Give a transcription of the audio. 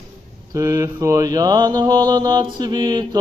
Тихо янгол над світом.